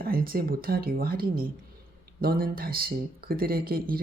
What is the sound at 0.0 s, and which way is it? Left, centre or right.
Speech, right.